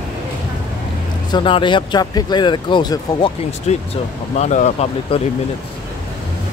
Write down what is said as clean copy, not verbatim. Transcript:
So now they have traffic later to close it for walking street, so another probably 30 minutes.